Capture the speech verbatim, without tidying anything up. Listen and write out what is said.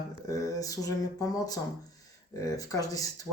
Służymy pomocą w każdej sytuacji.